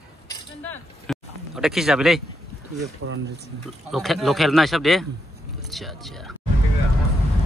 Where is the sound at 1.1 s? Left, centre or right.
Centre.